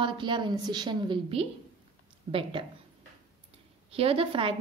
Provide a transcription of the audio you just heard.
Auricular incision will be better. Here the fragment.